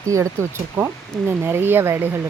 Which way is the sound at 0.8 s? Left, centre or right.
Right.